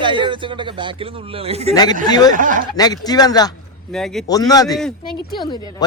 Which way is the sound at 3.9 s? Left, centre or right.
Centre.